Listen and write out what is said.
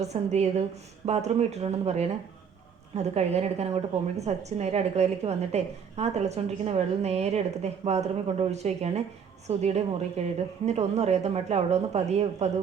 Dress എന്ത് ചെയ്തു, ബാത്റൂമിൽ ഇട്ടിട്ടുണ്ടെന്ന് പറയണേ. അത് കഴുകാനെടുക്കാൻ അങ്ങോട്ട് പോകുമ്പോഴേക്കും സച്ചിൻ നേരെ അടുക്കളയിലേക്ക് വന്നിട്ടേ ആ തിളച്ചുകൊണ്ടിരിക്കുന്ന വെള്ളം നേരെ എടുത്തിട്ടേ ബാത്റൂമിൽ കൊണ്ട് ഒഴിച്ച് വയ്ക്കുകയാണ് സുധിയുടെ മുറി കഴുകിയിട്ട്. എന്നിട്ടൊന്നും അറിയാത്ത മട്ടിൽ അവിടെ ഒന്ന് പതിയെ.